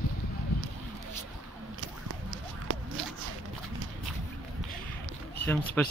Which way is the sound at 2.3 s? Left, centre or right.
Right.